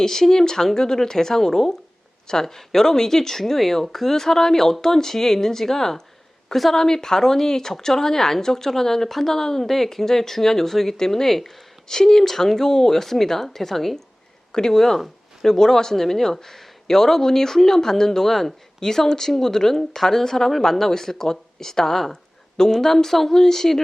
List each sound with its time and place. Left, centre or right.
0.0 s speech: centre
14.9 s a sound: centre
15.4 s speech: centre
18.8 s speech: centre